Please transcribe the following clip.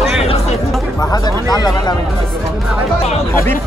ما حدا بيتعلم الا من حبيب.